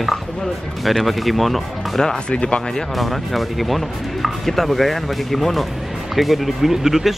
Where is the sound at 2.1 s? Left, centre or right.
Left.